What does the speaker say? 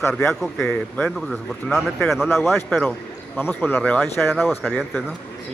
Cardíaco que, bueno, pues desafortunadamente ganó la UACH, pero vamos por la revancha allá en Aguascalientes, ¿no?